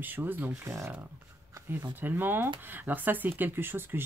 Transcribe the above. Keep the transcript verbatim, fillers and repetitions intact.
Chose, donc euh, éventuellement. Alors ça, c'est quelque chose que